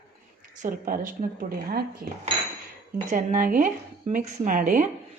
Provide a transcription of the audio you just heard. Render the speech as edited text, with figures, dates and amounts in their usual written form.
ಸ್ವಲ್ಪ ಅರಶಿನದ ಪುಡಿ ಹಾಕಿ ಚೆನ್ನಾಗಿ ಮಿಕ್ಸ್ ಮಾಡಿ.